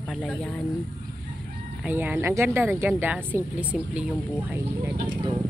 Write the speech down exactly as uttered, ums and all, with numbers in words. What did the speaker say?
Palayan. Ayan, ang ganda, ang ganda. Simple-simple yung buhay nila dito.